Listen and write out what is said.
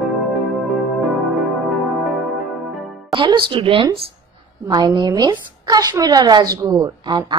Hello students, my name is Kashmira Rajgor and